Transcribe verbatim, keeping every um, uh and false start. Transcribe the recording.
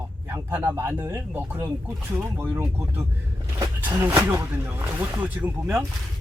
양파나 마늘 뭐 그런 고추 뭐 이런 것도 전용 비료거든요. 이것도 지금 보면.